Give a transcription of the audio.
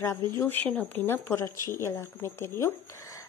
Revolution அப்படின்னா புரட்சி, எல்லாருக்குமே தெரியும்.